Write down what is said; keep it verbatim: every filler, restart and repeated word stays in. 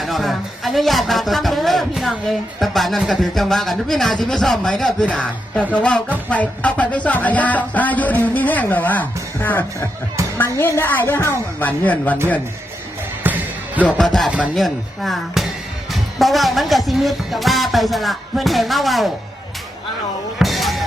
เนาะ ค่ะอนุญาตบาดคำเด้อพี่น้องเลย แต่ป่านนั้นก็ถือจังหวะกันพี่นาสิไม่ซ่อมไหมเด้อพี่นา แต่ก็เว่าก็ข่อยเอาข่อยไปสอบ อายุ ไปสองสาม อายุดีมีแห้งเหรอวะ ค่ะมันยื่นเด้ออายเด้อเฮา มันเงื่อนวันเงื่อนโลกพระธาตุมันเงื่อน ค่ะบ่เว้ามันก็สิมิดก็ว่าไปสละเพิ่นให้มาเว้า